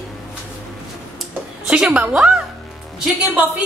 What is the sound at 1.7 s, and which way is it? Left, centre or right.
Speech, centre.